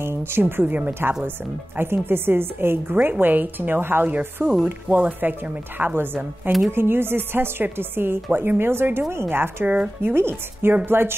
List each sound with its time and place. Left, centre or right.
0.0 s speech: right
1.8 s a woman's voice: right
4.8 s speech: right
5.9 s a woman's voice: right